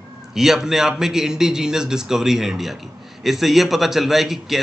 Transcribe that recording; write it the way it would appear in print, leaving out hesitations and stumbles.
ये अपने आप में कि इंडिजीनियस डिस्कवरी है इंडिया की। इससे ये पता चल रहा है कि